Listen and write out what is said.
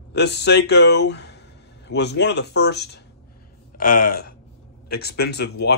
This Seiko was one of the first expensive watches.